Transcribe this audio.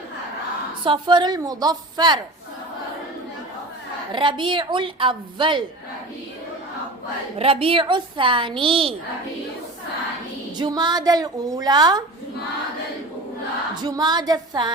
சஃபருல் முதஃபர், Rabi ul Awwal, ரபீஉ Saani, ஜுமாதல் Ola, ஜுமாத.